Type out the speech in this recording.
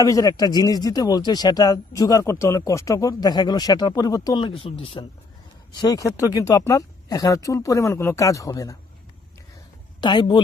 তাবিজের একটা জিনিস দিতে বলছে, সেটা জোগাড় করতে অনেক কষ্টকর, দেখা গেল সেটার পরিবর্তে অন্য কিছু দিচ্ছেন, সেই ক্ষেত্রে কিন্তু আপনার এখানে চুল পরিমাণ কোনো কাজ হবে না। তাই বলি।